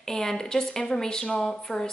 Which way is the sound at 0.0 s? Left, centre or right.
Centre.